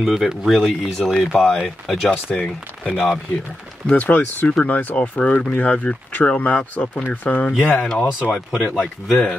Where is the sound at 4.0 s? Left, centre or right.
Left.